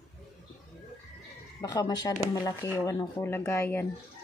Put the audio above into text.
Baka masyadong malaki yung ano ko, lagayan.